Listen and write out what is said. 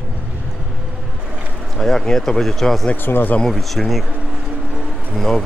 A jak nie, to będzie trzeba z Nexuna zamówić silnik nowy.